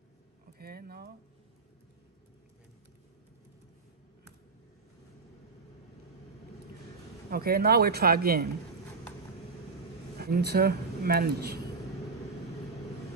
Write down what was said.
Okay, now. Okay, now we try again. Enter manage.